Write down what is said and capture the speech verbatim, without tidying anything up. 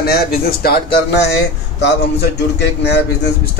नया business start करना है तो आप हमसे जुड़ के एक नया बिजनेस।